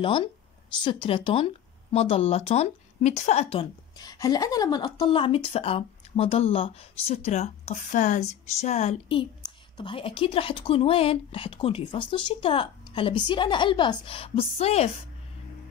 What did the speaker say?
سترة، مظلة، مدفأة. هلا أنا لما أطلع مدفأة، مظلة، سترة، قفاز، شال، إيه، طب هاي أكيد رح تكون وين؟ رح تكون في فصل الشتاء. هلا بصير أنا ألبس بالصيف.